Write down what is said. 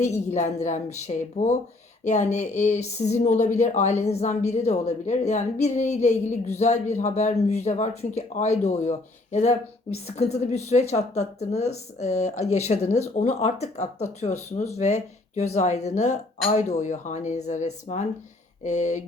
İlgilendiren bir şey bu. Yani sizin olabilir, ailenizden biri de olabilir. Yani biriyle ilgili güzel bir haber, müjde var. Çünkü ay doğuyor. Ya da bir sıkıntılı bir süreç atlattınız, yaşadınız. Onu artık atlatıyorsunuz ve göz aydını ay doğuyor hanenize resmen.